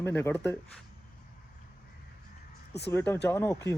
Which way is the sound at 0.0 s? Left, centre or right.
Centre.